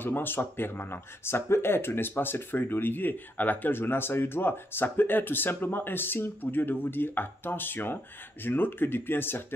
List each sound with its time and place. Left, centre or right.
0.0 s speech: left